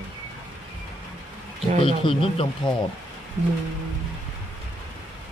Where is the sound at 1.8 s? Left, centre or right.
Centre.